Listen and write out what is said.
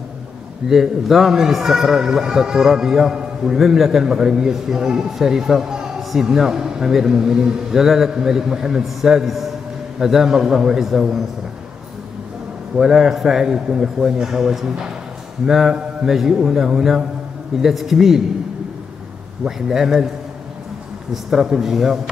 لضامن استقرار الوحدة الترابية والمملكة المغربية الشريفة سيدنا أمير المؤمنين جلالة الملك محمد السادس أدام الله عزه ونصره. ولا يخفى عليكم إخواني أخواتي ما مجيئنا هنا إلا تكميل واحد العمل الاستراتيجية.